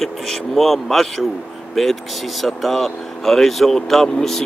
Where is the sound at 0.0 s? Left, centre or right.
Centre.